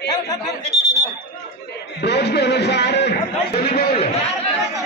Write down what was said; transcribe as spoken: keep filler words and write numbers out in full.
Drawers के अनुसार volleyball.